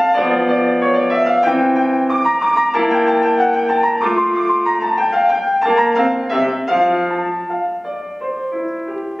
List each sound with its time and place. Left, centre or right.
0.0 s music: centre